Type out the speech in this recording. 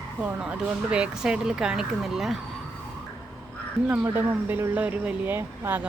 പോകണം. അതുകൊണ്ട് ബാക്ക് സൈഡിൽ കാണിക്കുന്നില്ല. നമ്മുടെ മുമ്പിലുള്ള ഒരു വലിയ.